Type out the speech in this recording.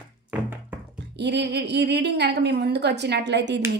ఈ రీడింగ్ కనుక మీ ముందుకు వచ్చినట్లయితే ఇది మీ